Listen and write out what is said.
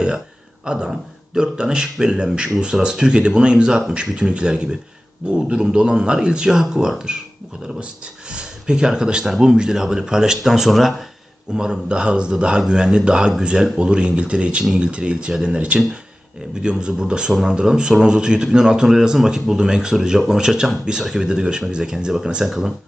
Adam 4 tane şık belirlenmiş uluslararası. Türkiye'de buna imza atmış bütün ülkeler gibi. Bu durumda olanlar iltica hakkı vardır. Bu kadar basit. Peki arkadaşlar, bu müjdeli haberi paylaştıktan sonra umarım daha hızlı, daha güvenli, daha güzel olur İngiltere için, İngiltere'ye iltica edenler için. Videomuzu burada sonlandıralım. Sorularınız olursa YouTube'dan altına yazın. Vakit bulduğum en kısa sürede cevaplama çalışacağım. Bir sonraki videoda görüşmek üzere. Kendinize bakın. Esen kalın.